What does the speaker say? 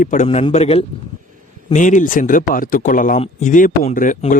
படும் நண்பர்கள் நேரில் சென்று பார்த்து கொள்ளலாம். இதே போன்று உங்கள்.